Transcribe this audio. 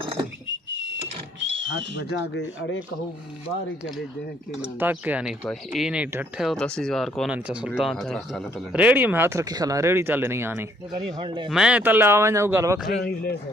ہتھ بچا کے اڑے کہو باہر ہی چلے جائے کہ نہ۔ تک کیا نہیں بھائی، ایہہ نہیں ڈھٹھے ہو تاں اسی وار کونن چا سلطان تے۔ ریڑھی میں ہتھ رکھی کھلا، ریڑھی تلے نہیں آنی۔ میں تلے آواں او گل وکھری۔